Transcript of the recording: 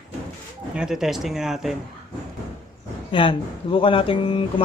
Yan, testing na natin. Ayan, subukan natin.